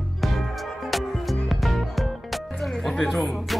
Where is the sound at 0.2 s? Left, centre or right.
Centre.